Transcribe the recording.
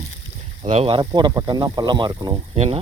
அதாவது வரப்போட பக்கம்தான் பள்ளமாக இருக்கணும். ஏன்னா